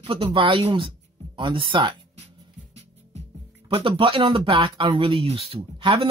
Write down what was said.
Put the volumes on the side. But the button on the back, I'm really used to. Having